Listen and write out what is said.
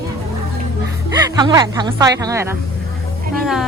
ทั้งแหวนทั้งสร้อยทั้งแหวนนะ น่ารั